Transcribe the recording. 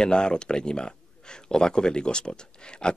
Narod pred njima. Ovako veli Gospod. Ako